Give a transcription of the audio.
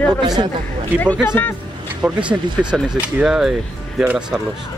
¿Por qué sentiste esa necesidad de abrazarlos?